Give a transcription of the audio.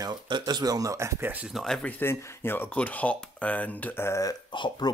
As we all know, FPS is not everything. You know, a good hop and hop rub.